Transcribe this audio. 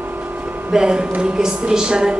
Verbumi che strisciano.